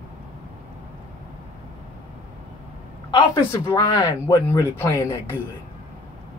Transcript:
Offensive line wasn't really playing that good.